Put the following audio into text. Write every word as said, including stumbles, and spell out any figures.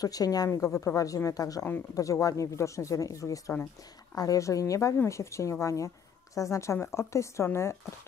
Cieniami go wyprowadzimy tak, że on będzie ładnie widoczny z jednej i z drugiej strony. Ale jeżeli nie bawimy się w cieniowanie, zaznaczamy od tej strony, od